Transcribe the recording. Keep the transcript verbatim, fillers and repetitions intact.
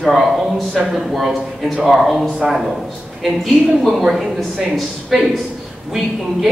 Our own separate worlds, into our own silos. And even when we're in the same space, we engage.